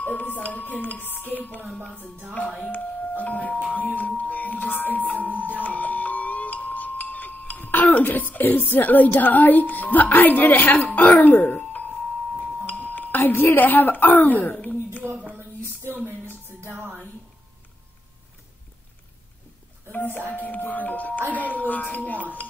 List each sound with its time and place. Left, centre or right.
0.0 s speech: left
2.6 s speech: left
5.6 s music: left
12.6 s speech: left
15.3 s a sound: right
16.4 s music: right
19.9 s speech: left